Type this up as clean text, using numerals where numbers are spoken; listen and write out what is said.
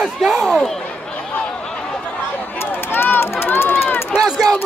Let's go! Let's go!